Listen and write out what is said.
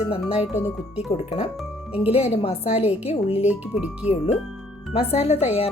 നന്നായിട്ടൊന്ന് കുത്തി കൊടുക്കണം, എങ്കിലേ അതിന്റെ മസാലയൊക്കെ ഉള്ളിലേക്ക് പിടിക്കുകയുള്ളൂ. മസാല.